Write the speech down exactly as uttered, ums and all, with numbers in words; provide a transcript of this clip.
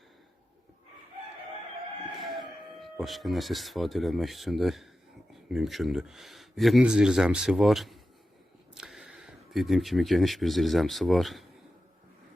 Başqa nəsə istifadə eləmək üçün də mümkündür. Evin zirzəmisi var. Dediyim kimi geniş bir zirzəmisi var.